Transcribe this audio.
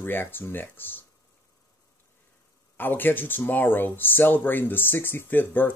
React to next. I will catch you tomorrow celebrating the 65th birthday.